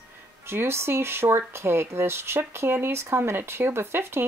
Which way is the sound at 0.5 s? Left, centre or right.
Right.